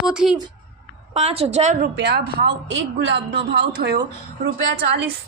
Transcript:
થી 5000 રૂપિયા ભાવ. એક ગુલાબનો ભાવ થયો રૂપિયા 40.